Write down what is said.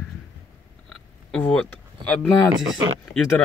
Вот, одна здесь и вторая.